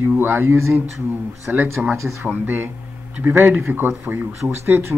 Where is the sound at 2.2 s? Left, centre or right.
Right.